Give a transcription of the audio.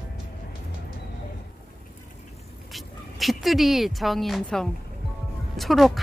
귀뚜리 정인성 초록.